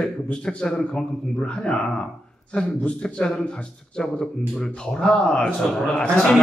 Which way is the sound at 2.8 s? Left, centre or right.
Left.